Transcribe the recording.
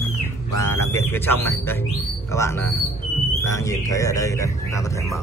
Và đặc biệt phía trong này, đây các bạn đang nhìn thấy ở đây, đây chúng ta có thể mở.